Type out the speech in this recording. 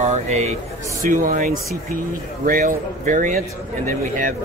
Are a Soo Line CP rail variant, and then we have